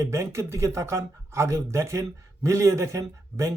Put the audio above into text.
ব্যাংকের দিকে তাকান, আগে দেখেন, মিলিয়ে দেখেন ব্যাংক।